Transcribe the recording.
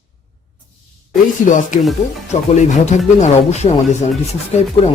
এই ছিল আজকের মতো। সকলেই ভালো থাকবেন আর অবশ্যই আমাদের চ্যানেলটি সাবস্ক্রাইব করে।